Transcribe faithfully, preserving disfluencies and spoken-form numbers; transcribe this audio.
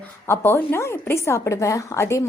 அப்போ நான் எப்படி சாப்பிடுவேன்? அதே.